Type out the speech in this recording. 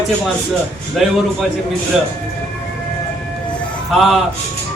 माणसं, दैवरूपाचे मित्र हा.